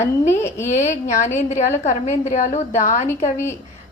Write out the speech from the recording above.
అన్నీ ఏ జ్ఞానేంద్రియాలు కర్మేంద్రియాలు దానికవి.